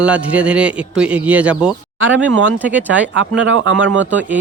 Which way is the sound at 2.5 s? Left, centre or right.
Centre.